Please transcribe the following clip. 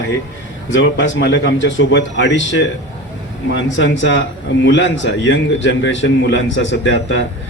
आहे. जवळपास मालक आमच्यासोबत 250 माणसांचा, मुलांचा, यंग जनरेशन मुलांचा सध्या आता.